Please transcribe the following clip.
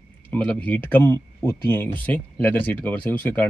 मतलब हीट कम होती है उससे, leather seat cover से, उसके कारण।